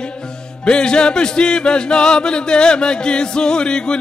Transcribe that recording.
Bêje piştî bejna bilindê mengî sorî.